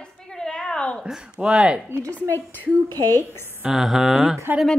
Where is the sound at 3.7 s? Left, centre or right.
Centre.